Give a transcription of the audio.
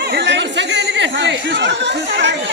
सगळ्यांनी भेटते.